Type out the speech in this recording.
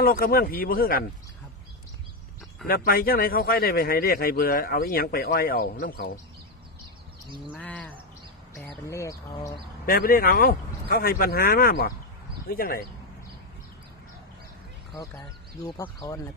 รกกับเมืองผีบ่คือกัน ครับ แล้วไปจังไหนเขาค่อยได้ไปให้เลขให้เบอร์ เอาอีหยังไปอ้อยเอานำเขา มีมาแปลเป็นเลขเอา แปลเป็นเลขเอา เอ้า เขาให้ปัญหามาบ่ หรือจังไหน เขาก็อยู่เพราะเขาน่ะ